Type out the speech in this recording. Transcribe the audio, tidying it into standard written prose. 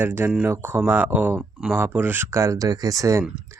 জন্য ক্ষমা ও মহাপুরস্কার রেখেছেন।